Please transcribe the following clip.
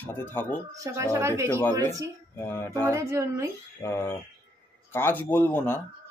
সাথে থাকো, সকাল সকাল বেরিয়ে দেখতে পাবে। পড়েছি তোমাদের জন্যই। কাজ বলবো না।